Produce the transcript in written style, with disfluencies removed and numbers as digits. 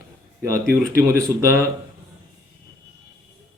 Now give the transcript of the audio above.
या अतिवृष्टीमध्ये सुद्धा.